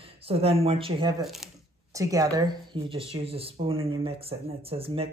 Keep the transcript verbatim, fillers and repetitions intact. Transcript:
So then once you have it together, you just use a spoon and you mix it, and it says mix.